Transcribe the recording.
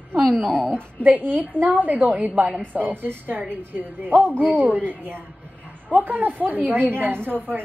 I know. They eat now? They don't eat by themselves. They're just starting to. Oh, good. They're doing it, yeah. What kind of food do you give them? So far,